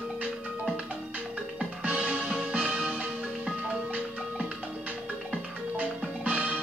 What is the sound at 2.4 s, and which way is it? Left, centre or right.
Music, right.